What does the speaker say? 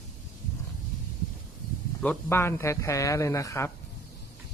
รถบ้านแท้ ๆ เลยนะครับ